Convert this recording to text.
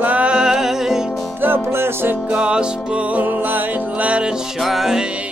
Light, the blessed gospel light, let it shine.